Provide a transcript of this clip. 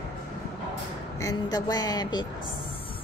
And the wear bits.